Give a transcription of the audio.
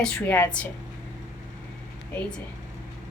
শুয়ে আছে, এই যে।